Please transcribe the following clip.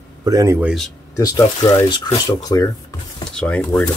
But anyways, this stuff dries crystal clear, so I ain't worried.